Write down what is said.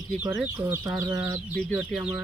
বিক্রি করে। তো তার ভিডিওটি আমরা।